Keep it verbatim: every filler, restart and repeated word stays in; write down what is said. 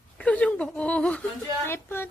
표정 봐. 어. 예쁘다.